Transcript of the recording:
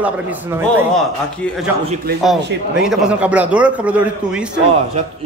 Lá pra mim, esse aí. Ó, aqui já, o giclê já deixei pronto. Ó, tá fazendo carburador de twister. Ó, já.